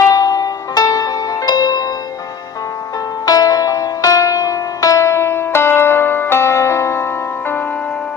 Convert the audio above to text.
(no speech)